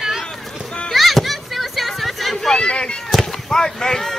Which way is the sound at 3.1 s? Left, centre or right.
Centre.